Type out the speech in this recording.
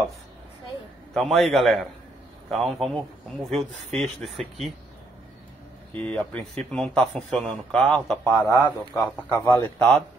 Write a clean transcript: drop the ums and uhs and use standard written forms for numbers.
Isso aí. Tamo aí, galera. Então vamos ver o desfecho desse aqui. Que a princípio não tá funcionando o carro, tá parado, o carro tá cavaletado.